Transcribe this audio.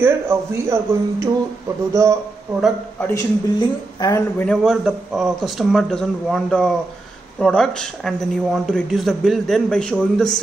Here we are going to do the product addition billing, and whenever the customer doesn't want the product and then you want to reduce the bill, then by showing the